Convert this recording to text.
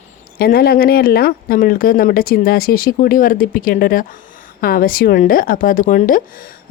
എന്നാൽ അങ്ങനെയല്ല, നമ്മൾക്ക് നമ്മുടെ ചിന്താശേഷി കൂടി വർദ്ധിപ്പിക്കേണ്ട ഒരു ആവശ്യമുണ്ട്. അപ്പോൾ അതുകൊണ്ട്